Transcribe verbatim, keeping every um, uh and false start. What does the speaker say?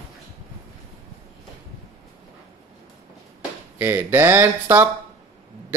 Okay, then stop.